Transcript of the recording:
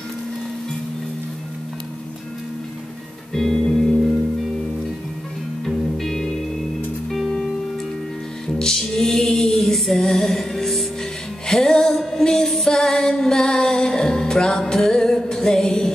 Jesus, help me find my proper place.